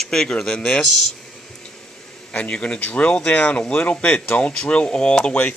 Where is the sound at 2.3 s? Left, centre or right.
Left.